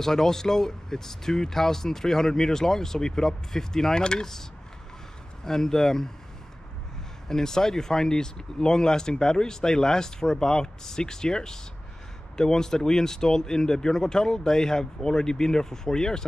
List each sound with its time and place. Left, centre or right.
0.0 s speech: centre
5.4 s speech: centre
7.2 s speech: centre